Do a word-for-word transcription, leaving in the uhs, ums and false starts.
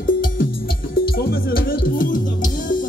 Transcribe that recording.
Tómese el Red Bull también.